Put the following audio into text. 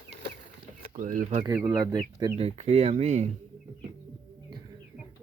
কোয়েল পাখিগুলা দেখতে দেখি আমি।